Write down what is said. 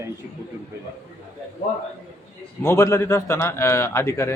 80 कोटी रुपये. मोबदला देत असताना अधिकारी.